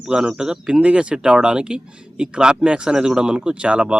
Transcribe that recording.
గాని ఉంటుంది. పిందిగా సెట్ అవ్వడానికి ఈ క్రాప్ మ్యాక్స్ అనేది కూడా మనకు చాలా బాగా.